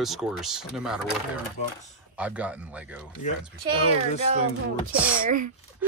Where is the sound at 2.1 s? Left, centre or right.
Centre.